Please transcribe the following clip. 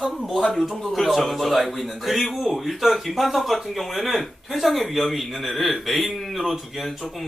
뭐 한 요 정도로 나오는 그렇죠, 그렇죠. 걸로 알고 있는데. 그리고 일단 김판석 같은 경우에는 퇴장의 위험이 있는 애를 메인으로 두기에는 조금.